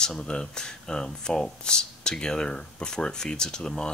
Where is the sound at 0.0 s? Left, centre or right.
Centre.